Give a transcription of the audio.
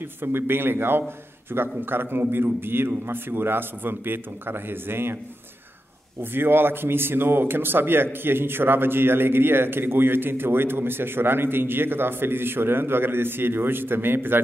Foi bem legal jogar com um cara como o Birubiru, uma figuraça, o Vampeta, um cara resenha. O Viola que me ensinou, que eu não sabia que a gente chorava de alegria, aquele gol em 88, eu comecei a chorar, não entendia que eu estava feliz e chorando. Eu agradeci ele hoje também, apesar